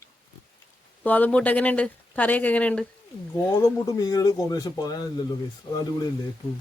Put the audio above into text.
ഗോതമ്പൂട്ട് എങ്ങനെയുണ്ട്? കറിയൊക്കെ എങ്ങനെയുണ്ട്? ഗോതമ്പൂട്ടും മീൻകറിയുടെ കോമ്പിനേഷൻ പറയാനില്ലല്ലോ ഗൈസ്, അത് അടിപൊളിയല്ലേ എപ്പോഴും.